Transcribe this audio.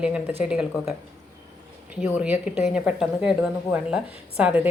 ഇങ്ങനത്തെ ചെടികൾക്കൊക്കെ. യൂറിയ ഒക്കെ ഇട്ട് കഴിഞ്ഞാൽ പെട്ടെന്ന് കേടുവന്ന് പോകാനുള്ള സാധ്യത.